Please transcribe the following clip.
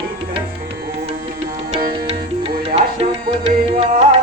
तैसे होईना. भोळ्या शंभू देवा.